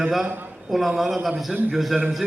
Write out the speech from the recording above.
Olanlara da bizim gözlerimizi.